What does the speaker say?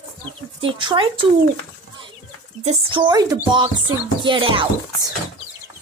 They try to destroy the box and get out.